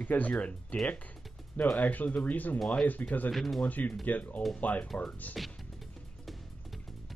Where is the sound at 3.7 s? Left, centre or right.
Left.